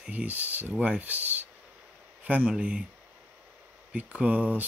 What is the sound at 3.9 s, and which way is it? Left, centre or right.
Speech, centre.